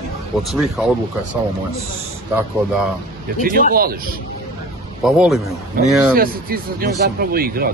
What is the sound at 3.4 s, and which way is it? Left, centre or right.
Speech, right.